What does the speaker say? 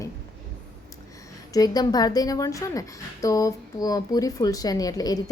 જો એકદમ ભાર દઈને વણશો ને તો પૂરી ફૂલશે નહીં, એટલે એ રીતે.